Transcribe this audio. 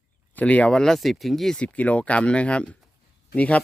เฉลี่ยวันละ 10ถึง20 กิโลกรัมนะครับ นี่ครับ